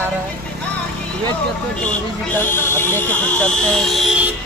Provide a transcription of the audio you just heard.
आ रहा है, वेट करते हैं कोहरी जी का, अब लेके फिर चलते हैं।